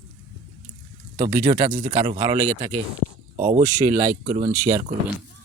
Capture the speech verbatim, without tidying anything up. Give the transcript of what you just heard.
তো ভিডিওটা যদি কারো ভালো লেগে থাকে অবশ্যই লাইক করবেন, শেয়ার করবেন।